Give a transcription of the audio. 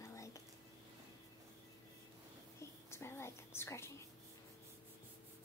My leg. See, it's my leg. I'm scratching it.